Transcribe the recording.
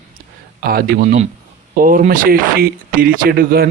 ആദ്യമൊന്നും ഓർമ്മശേഷി തിരിച്ചെടുക്കാൻ.